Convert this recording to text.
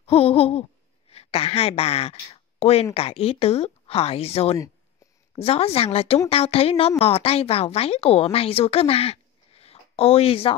Hu hu. Cả hai bà quên cả ý tứ, hỏi dồn. Rõ ràng là chúng tao thấy nó mò tay vào váy của mày rồi cơ mà. Ôi rõ.